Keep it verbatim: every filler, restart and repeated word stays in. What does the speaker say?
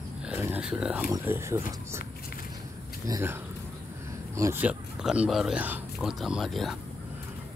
Airnya sudah mulai surut. Ini dah mensiap Pekanbaru ya, Kota Madya.